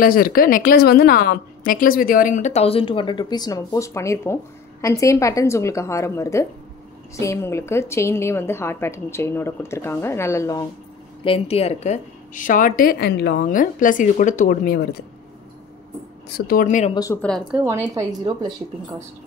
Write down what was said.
Necklace இருக்குது. Necklace வந்து நான் necklace with earring மட்டும் 1200 ருபீஸ் நம்ம போஸ்ட் பண்ணியிருப்போம். And same patterns உங்களுக்கு ஹாரம் வருது. சேம் உங்களுக்கு செயின்லேயும் வந்து ஹார்ட் பேட்டர்ன் செயினோட கொடுத்துருக்காங்க. நல்ல லாங் லென்த்தியாக இருக்குது. Short and long plus இது கூட தோடுமே வருது. ஸோ தோடுமே ரொம்ப சூப்பராக இருக்குது. 1850 plus shipping cost.